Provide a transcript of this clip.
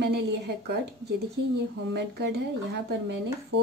मैंने लिया है कर्ड, ये देखिए ये होममेड कर्ड है। यहाँ पर मैंने 4